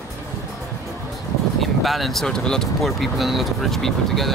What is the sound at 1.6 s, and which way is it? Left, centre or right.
Speech, centre.